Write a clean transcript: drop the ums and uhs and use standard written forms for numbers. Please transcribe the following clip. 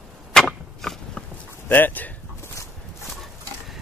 That.